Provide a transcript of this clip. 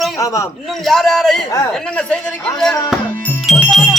ஆமாம். இன்னும் யார் யாரை என்னென்ன செய்திருக்கின்றேன்?